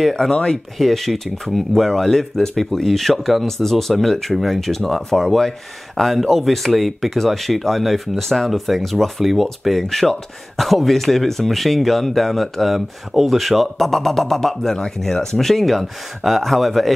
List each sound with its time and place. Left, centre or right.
0.0 s speech: centre